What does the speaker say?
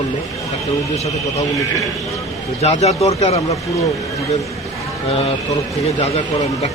বললো, ডাক্তারবাবুদের সাথে কথা বলেছি। তো যা যা দরকার আমরা পুরো আমাদের তরফ থেকে যা যা করা আমি।